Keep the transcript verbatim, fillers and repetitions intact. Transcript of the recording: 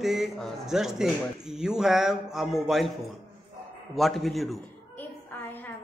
They just think you have a mobile phone. What will you do? If I have.